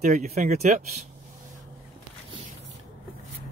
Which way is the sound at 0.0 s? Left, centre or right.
Right.